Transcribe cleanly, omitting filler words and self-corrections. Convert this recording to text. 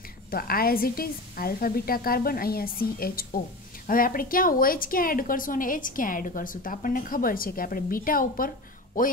તો આ as it is alpha beta carbon, અહીંયા CHO. હવે આપણે ક્યાં OH ક્યાં એડ કરશું અને H ક્યાં એડ કરશું? તો આપણને ખબર છે કે આપણે બીટા ઉપર.